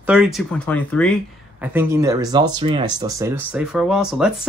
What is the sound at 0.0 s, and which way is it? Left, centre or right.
Speech, centre.